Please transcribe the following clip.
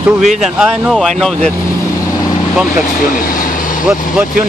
To Vidin, I know that complex unit. What you